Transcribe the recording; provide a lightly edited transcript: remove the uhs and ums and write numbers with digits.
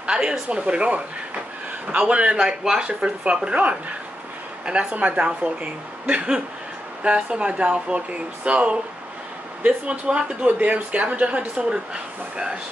I didn't just want to put it on. I wanted to like wash it first before I put it on. And that's when my downfall came. That's when my downfall came. So this one too, I have to do a damn scavenger hunt just to oh my gosh.